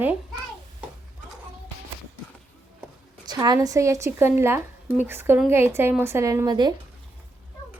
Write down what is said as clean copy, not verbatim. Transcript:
छान असं या चिकनला मिक्स करून घ्यायचं आहे मसाल्यांमध्ये.